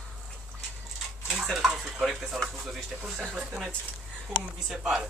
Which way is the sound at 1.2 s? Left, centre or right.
Centre.